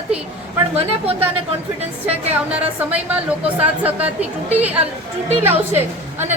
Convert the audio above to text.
નથી, પણ મને પોતાને કોન્ફિડન્સ છે કે આવનારા સમયમાં લોકો સાથ સહકારથી ચૂંટી ચૂંટી લાવશે અને.